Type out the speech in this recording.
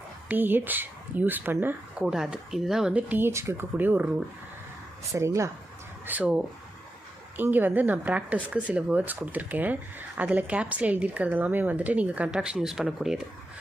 DH use பண்ணக்கூடாது. இதுதான் வந்து டிஹெச்க்கு இருக்கக்கூடிய ஒரு ரூல், சரிங்களா? ஸோ இங்கே வந்து நான் ப்ராக்டிஸ்க்கு சில வேர்ட்ஸ் கொடுத்துருக்கேன். அதில் கேப்ஸில் எழுதியிருக்கிறது எல்லாமே வந்துட்டு நீங்கள் கன்ட்ராக்ஷன் யூஸ் பண்ணக்கூடியது.